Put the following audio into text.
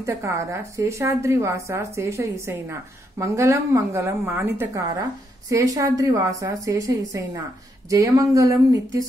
మానితకార శేషాద్రివాస శేష ఇసైన మంగళం మంగళం మానితకార శేషాద్రివాస శేష ఇసైన జయమంగళం నిత్య.